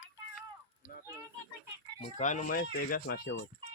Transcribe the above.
Magkano man, tigas na siya.